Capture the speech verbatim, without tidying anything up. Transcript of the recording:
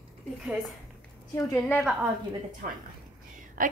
Because children never argue with a timer.